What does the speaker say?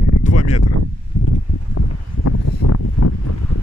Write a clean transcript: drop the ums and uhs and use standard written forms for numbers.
2 метра.